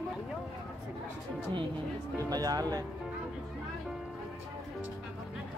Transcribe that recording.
Di Mayale.